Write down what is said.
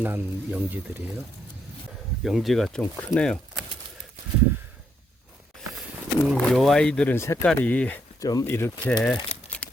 난 영지들이에요. 영지가 좀 크네요. 요 아이들은 색깔이 좀 이렇게.